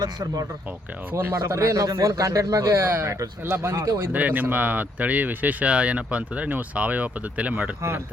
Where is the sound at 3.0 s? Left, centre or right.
Right.